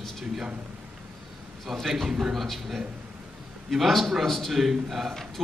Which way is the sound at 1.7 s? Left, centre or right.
Centre.